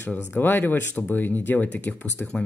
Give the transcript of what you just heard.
Разговаривать, чтобы не делать таких пустых моментов.